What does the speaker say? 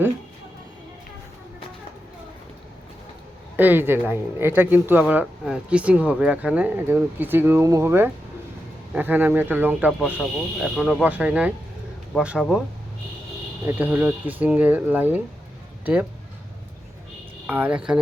এই যে লাইন, এটা কিন্তু আবার কিসিং হবে এখানে, এটা কিন্তু কিসিং রুম হবে। এখানে আমি একটা লং টাপ বসাবো, এখনও বসাই নাই, বসাবো। এটা হলো কিসিংয়ের লাইন টেপ। আর এখানে।